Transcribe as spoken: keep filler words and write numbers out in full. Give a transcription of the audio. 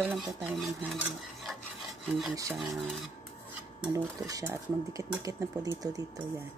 Lang po tayo ng halo hanggang siya maluto siya at magdikit-dikit na po dito dito yan.